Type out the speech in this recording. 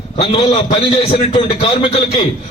అందువల్ల పని చేసినటువంటి కార్మికులకి